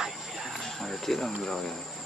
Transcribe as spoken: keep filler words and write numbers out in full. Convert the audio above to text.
ហើយទៀតលយ។